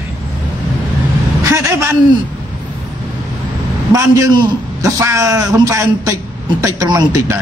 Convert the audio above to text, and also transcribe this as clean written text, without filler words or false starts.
ហេតុអីបានយើងសរសើរហ៊ុនសែនតិចបន្តិចត្រង់ហ្នឹងតិចដែរ?